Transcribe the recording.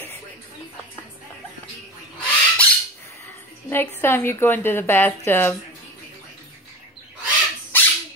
Next time you go into the bathtub.